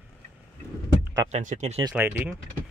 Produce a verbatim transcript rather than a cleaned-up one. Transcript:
Captain seatnya di sini sliding.